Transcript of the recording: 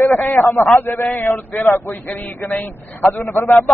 हैं, हम हाजिर हैं और तेरा कोई शरीक नहीं। हजूर ने फरमाया।